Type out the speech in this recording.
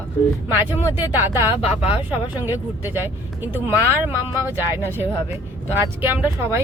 মাঝে মধ্যে দাদা বাবা সবার সঙ্গে ঘুরতে যায়, কিন্তু মা আর মাম্মাও যায় না সেভাবে। তো আজকে আমরা সবাই।